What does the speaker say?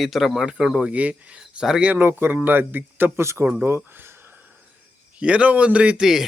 ಈ ಥರ ಮಾಡ್ಕೊಂಡು ಹೋಗಿ ಸಾರಿಗೆ ನೌಕರನ್ನ ದಿಕ್ಕು ತಪ್ಪಿಸ್ಕೊಂಡು ಏನೋ ಒಂದು ರೀತಿ.